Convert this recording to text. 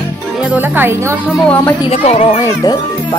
പിന്നെ അതുപോലെ കഴിഞ്ഞ വർഷം പോകാൻ പറ്റിയില്ല കൊറോണ ആയിട്ട്. ഇപ്പം.